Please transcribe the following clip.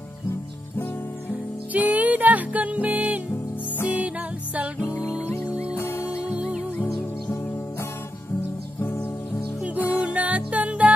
Cidahken min sinalsalNdu, guna tanda